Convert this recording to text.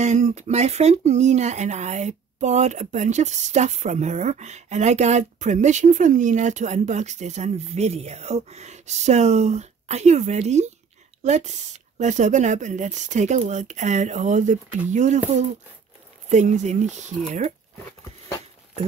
And my friend Nina and I bought a bunch of stuff from her, and I got permission from Nina to unbox this on video. So, are you ready? Let's open up and let's take a look at all the beautiful things in here.